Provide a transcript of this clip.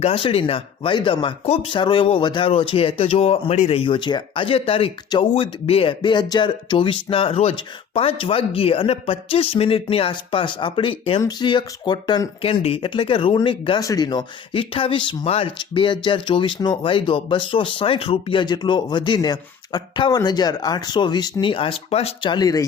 ગાંસડીના વાયદામાં ખૂબ સારો એવો વધારો છે તે જોવા મળી રહ્યો છે. આજે તારીખ 14/2/2024ના રોજ 5 વાગ્યે અને 25 મિનિટની આસપાસ આપણી MCX cotton candy એટલે કે રૂની ગાંસડીનો 28 માર્ચ 2024નો વાયદો 260 રૂપિયા જેટલો વધીને 58,820ની આસપાસ ચાલી રહી.